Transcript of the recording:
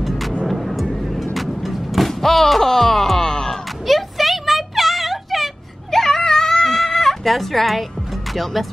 Oh! You sank my battleship! No! That's right. Don't mess